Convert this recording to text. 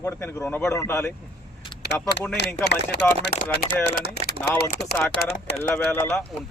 కూడా దీనికి రుణపడి ఉండాలి. తప్పకుండా నేను ఇంకా మంచి టోర్నమెంట్స్ రన్ చేయాలని నా వంతు సహకారం ఎల్లవేళలా ఉంటుంది.